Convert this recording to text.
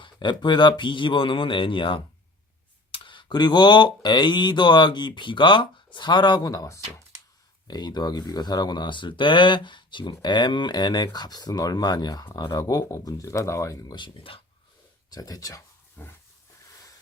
F에다 B 집어넣으면 N이야. 그리고 A 더하기 B가 4라고 나왔어. A 더하기 B가 4라고 나왔을 때 지금 MN의 값은 얼마냐 라고 문제가 나와 있는 것입니다. 자, 됐죠.